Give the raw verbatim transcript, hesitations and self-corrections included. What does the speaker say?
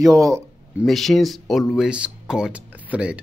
Your machines always cut thread.